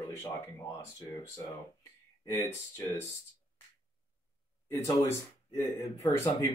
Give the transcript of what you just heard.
Really shocking loss too. So it's always for some people.